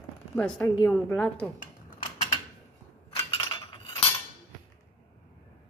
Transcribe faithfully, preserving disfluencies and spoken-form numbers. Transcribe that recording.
Basag yung plato.